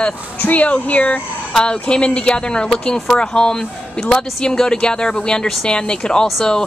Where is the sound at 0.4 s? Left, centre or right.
Left.